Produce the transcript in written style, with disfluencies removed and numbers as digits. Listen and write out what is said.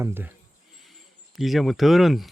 이제 뭐 더는.